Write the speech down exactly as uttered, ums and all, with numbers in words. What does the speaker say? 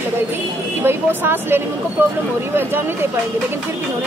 लगाई थी कि भाई वो सांस लेने में उनको प्रॉब्लम हो रही है, वो एग्जाम नहीं दे पाएंगे, लेकिन फिर भी उन्होंने।